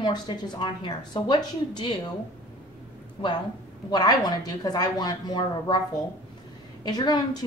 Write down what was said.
More stitches on here. So what you do, well, what I want to do, because I want more of a ruffle, is you're going to